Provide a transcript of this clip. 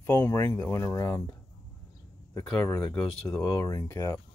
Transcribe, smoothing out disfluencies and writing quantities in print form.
Foam ring that went around the cover that goes to the oil ring cap.